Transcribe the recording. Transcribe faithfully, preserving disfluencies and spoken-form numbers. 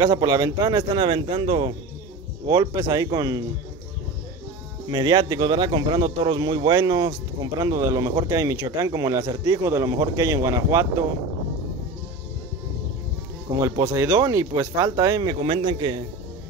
Casa por la ventana, están aventando golpes ahí con mediáticos, ¿verdad? Comprando toros muy buenos, comprando de lo mejor que hay en Michoacán, como el Acertijo, de lo mejor que hay en Guanajuato, como el Poseidón. Y pues falta, ¿eh? Me comentan que